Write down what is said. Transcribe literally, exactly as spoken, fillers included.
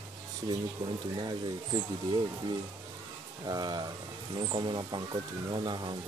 Je suis venu pour un tournage de clip vidéo et puis euh, nous, comme on n'a pas encore tourné, on a renvoyé.